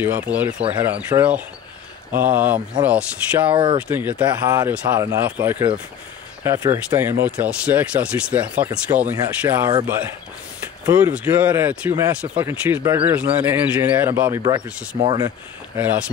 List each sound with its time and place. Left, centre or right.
0.0 s speech: centre
3.5 s speech: centre